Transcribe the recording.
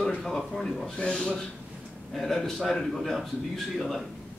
Southern California, Los Angeles, and I decided to go down to the UCLA.